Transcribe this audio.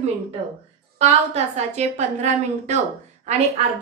मिनिटं, पाव तासाचे 15 मिनिटं आणि अर्धा.